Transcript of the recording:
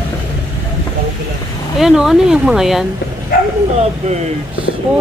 Ayan o, ano yung mga yan? Mga birds.